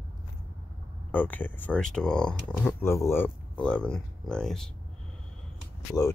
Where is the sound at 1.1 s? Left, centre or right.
Centre.